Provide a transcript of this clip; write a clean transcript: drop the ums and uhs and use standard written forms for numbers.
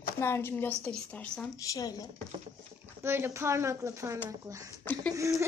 Narin'cim göster istersen. Şöyle. Böyle parmakla parmakla.